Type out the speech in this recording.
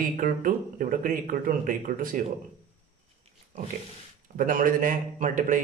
Equal to, ഇവിടെ ഒരു equal to ഉണ്ട്, equal to 0. Okay, അപ്പം നമ്മളിതിനെ മൾട്ടിപ്ലൈ.